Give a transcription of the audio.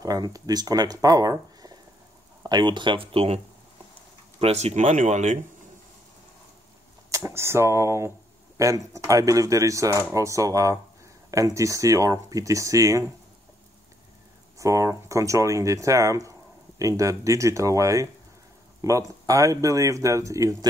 And disconnect power, I would have to press it manually. So, and I believe there is also a NTC or PTC for controlling the temp in the digital way, but I believe that if